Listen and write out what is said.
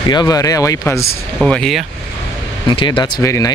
You have a rear wipers over here. Okay, that's very nice.